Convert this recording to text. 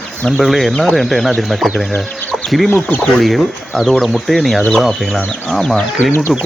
நண்பர்களே, எல்லோரும் என்கிட்ட என்ன தெரியுமா கேட்குறீங்க, கிளிமூக்கு கோழிகள் அதோட முட்டையை நீங்கள் அதில் தான் வைப்பீங்களான்னு. ஆமாம், கிளிமூக்கு.